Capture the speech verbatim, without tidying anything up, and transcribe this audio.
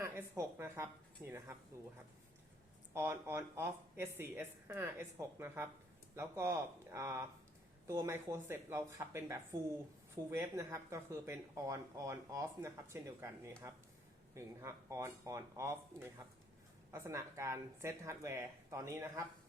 เอส หก นะครับ นี่นะครับดูครับ on on off เอส สี่ เอส ห้า เอส หก นะครับ แล้วก็อ่าตัว micro step เราขับเป็นแบบ full full wave นะครับ ก็คือเป็น on on off นะครับ เช่นเดียวกันนี่ครับหนึ่งนะฮะ on on off นี่ครับ ลักษณะการเซตฮาร์ดแวร์ตอนนี้นะครับ